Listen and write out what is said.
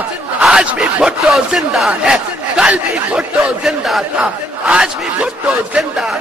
आज भी भुट्टो जिंदा है, कल भी भुट्टो जिंदा था, आज भी भुट्टो जिंदा।